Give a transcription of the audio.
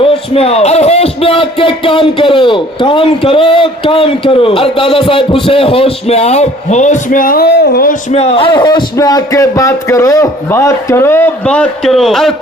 होश में आओ। अरे होश में आके काम करो। काम करो, काम करो। अरे दादा साहेब भुसे, होश में आओ। होश में आओ, होश में आओ। अरे होश में आके बात करो। बात करो, बात करो। अरे।